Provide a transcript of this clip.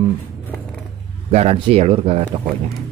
garansi ya lur ke tokonya.